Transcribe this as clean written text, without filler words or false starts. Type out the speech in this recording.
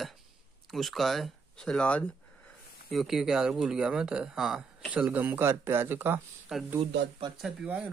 उसका है सलाद, यो क्या भूल गया मैं तो, हाँ सलगम का और प्याज का। और दूध दाध पाछा पीवांगे।